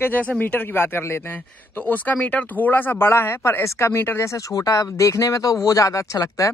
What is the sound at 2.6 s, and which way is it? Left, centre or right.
A man's voice, left.